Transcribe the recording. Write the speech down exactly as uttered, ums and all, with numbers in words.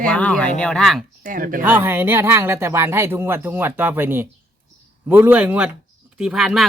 ว่าเฮาให้แนวทาง แต้มเดียว เฮาให้แนวทางรัฐบาลไทยทุกงวดทุกงวดต่อไปนี่ บุรวยงวดที่ผ่านมา